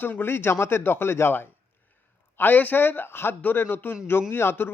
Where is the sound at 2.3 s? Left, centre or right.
Left.